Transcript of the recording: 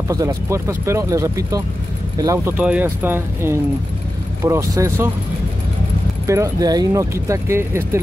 De las puertas, pero les repito, el auto todavía está en proceso, pero de ahí no quita que este